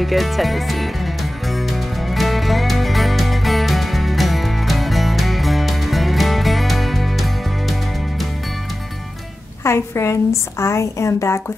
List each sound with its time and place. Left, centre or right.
0.0 s music: centre
9.6 s a woman's voice: left